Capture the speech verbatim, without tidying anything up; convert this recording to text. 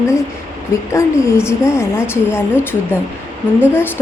Quick and ఈజీగా ఎలా చేయాలో చూద్దాం. ముందుగా.